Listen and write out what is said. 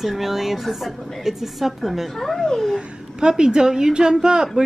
Really, it's a supplement. It's a supplement. Hi. Puppy, don't you jump up. We're